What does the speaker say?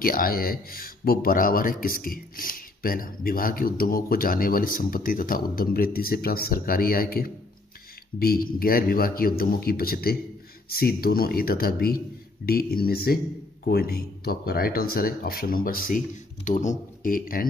की आय है वो बराबर है किसके? पहला, विभागीय उद्यमों को जाने वाली संपत्ति तथा उद्यम वृत्ति से प्राप्त सरकारी आय के, बी गैर विभागीय उद्यमों की बचतें, सी दोनों ए तथा बी, डी इनमें से कोई नहीं। तो आपका राइट आंसर है option number C, दोनों ए एंड।